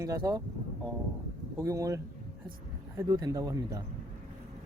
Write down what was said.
담가서 복용을 해도 된다고 합니다.